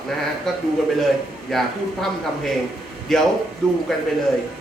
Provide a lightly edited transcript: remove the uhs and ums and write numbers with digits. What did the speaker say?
นะฮะก็ดูกันไปเลย อย่าพูดพร่ำทำเพลง เดี๋ยวดูกันไปเลย